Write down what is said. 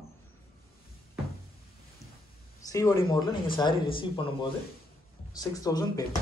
COD மோடில் நீங்கள் sari receive பண்ணும்போது 6000 பே.